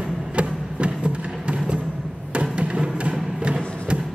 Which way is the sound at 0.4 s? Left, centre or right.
Right.